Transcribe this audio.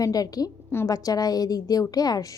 আর কি, বাচ্চারা এদিক দিয়ে উঠে আর।